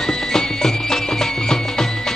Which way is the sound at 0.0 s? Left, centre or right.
Centre.